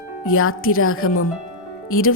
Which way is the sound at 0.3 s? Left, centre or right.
Left.